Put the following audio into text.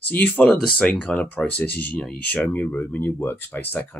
So you follow the same kind of processes, you know, you show them your room and your workspace, that kind